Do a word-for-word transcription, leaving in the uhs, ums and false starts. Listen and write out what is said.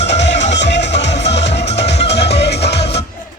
(no speech)